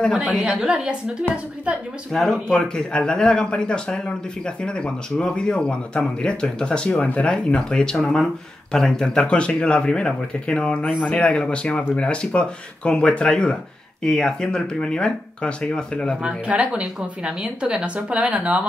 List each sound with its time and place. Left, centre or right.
0.1 s a woman's voice: right
0.6 s a woman's voice: centre
2.1 s speech: centre
16.2 s a woman's voice: centre